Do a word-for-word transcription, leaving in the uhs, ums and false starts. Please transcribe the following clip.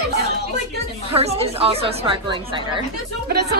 Hers is also sparkling cider. But it's so